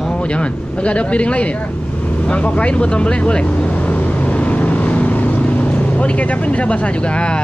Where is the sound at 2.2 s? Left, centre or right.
Left.